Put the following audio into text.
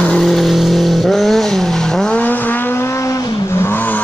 (no speech)